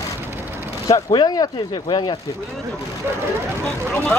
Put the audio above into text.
자, 고양이 하트 해주세요. 고양이 하트. 그런 거.